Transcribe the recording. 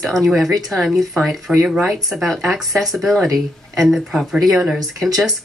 On you every time you fight for your rights about accessibility, and the property owners can just